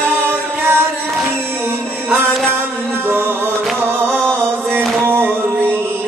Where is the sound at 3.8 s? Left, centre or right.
Right.